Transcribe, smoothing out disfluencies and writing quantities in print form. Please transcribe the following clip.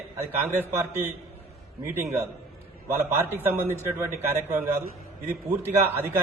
అది Congress party meeting కాదు, వాళ్ళ పార్టీకి సంబంధించినటువంటి కార్యక్రమం కాదు. ఇది పూర్తిగా అధికార.